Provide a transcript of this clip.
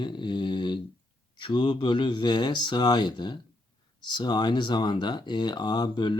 Q bölü V sığaydı. Sığ aynı zamanda EA bölü